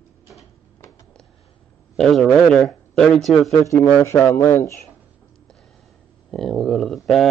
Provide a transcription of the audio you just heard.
There's a Raider. 32 of 50, Marshawn Lynch. And we'll go to the back.